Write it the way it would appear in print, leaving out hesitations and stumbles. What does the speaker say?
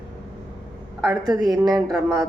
அடுத்தது என்னன்ற மாதிரி.